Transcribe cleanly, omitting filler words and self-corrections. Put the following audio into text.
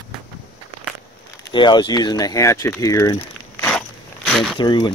Yeah, I was using the hatchet here and went through and